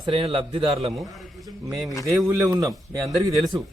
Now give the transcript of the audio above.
అసలైన లబ్ధిదారులము. మేము ఇదే ఊళ్ళో ఉన్నాం, మీ అందరికీ తెలుసు.